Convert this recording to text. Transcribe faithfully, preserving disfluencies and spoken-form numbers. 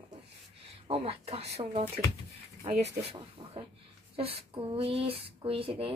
Oh my god, so naughty. I use this one, okay. Just squeeze, squeeze it in.